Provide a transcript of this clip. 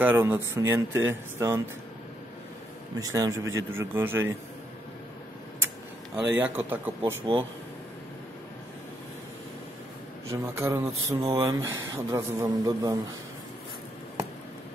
Makaron odsunięty stąd. Myślałem, że będzie dużo gorzej. Ale jako tako poszło, że makaron odsunąłem. Od razu wam dodam.